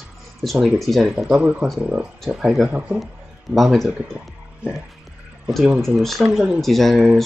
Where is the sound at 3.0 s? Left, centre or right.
Centre.